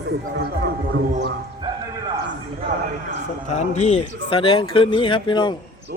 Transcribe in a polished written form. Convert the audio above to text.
สถานที่แสดงคืนนี้ครับพี่น้อง